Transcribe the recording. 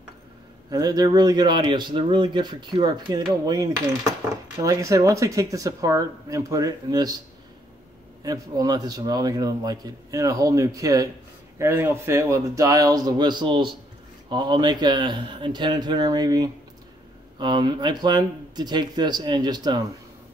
And they're really good audio, so they're really good for QRP, and they don't weigh anything. And like I said, once I take this apart and put it in this, well, not this one, but I'll make it like it, in a whole new kit, everything will fit. Well, the dials, the whistles, I'll make an antenna tuner maybe. I plan to take this and just